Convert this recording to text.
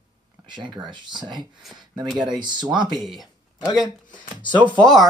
A Shanker, I should say. Then we got a Swampy. Okay, so far,